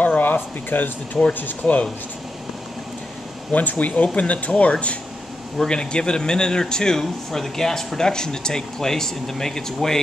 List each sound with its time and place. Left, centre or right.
0.0 s a sound: left
1.6 s speech: left
3.5 s speech: left
5.7 s speech: left